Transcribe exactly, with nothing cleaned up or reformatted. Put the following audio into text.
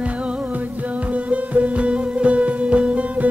Ocağı.